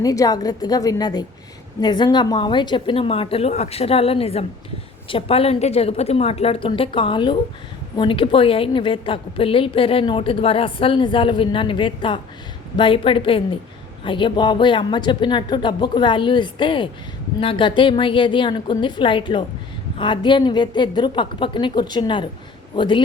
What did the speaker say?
జాగ్రత్తగా విన్నది. నిజంగా మావయ్య చెప్పిన మాటలు అక్షరాలా నిజం. చెప్పాలంటే జగపతి మాట్లాడుతుంటే కాళ్ళు వణికిపోయాయి నివేత్తాకు. పెళ్ళిళ్ళ పేరై నోటి ద్వారా అస్సలు నిజాలు విన్న నివేత్త భయపడిపోయింది. అయ్య బాబోయ్, అమ్మ చెప్పినట్టు డబ్బుకు వాల్యూ ఇస్తే నా గతి ఏమయ్యేది అనుకుంది ఫ్లైట్లో. ఆద్య, నివేత్త ఇద్దరూ పక్కపక్కనే కూర్చున్నారు. వదిలి.